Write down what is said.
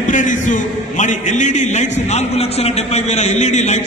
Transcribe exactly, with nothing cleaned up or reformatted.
Libraries, మరి LED lights నాలుగు లక్షల డెబ్బై వేల ఎల్ఈడి లైట్స్.